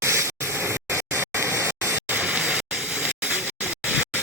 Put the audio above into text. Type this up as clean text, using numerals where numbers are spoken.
(no speech)